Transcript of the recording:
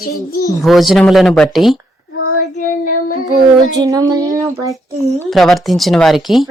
భోజనములను బట్టి భోజనములను బట్టి ప్రవర్తించిన వారికి.